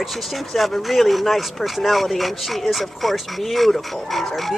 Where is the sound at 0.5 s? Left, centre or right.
Centre.